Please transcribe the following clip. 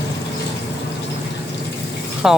เข้า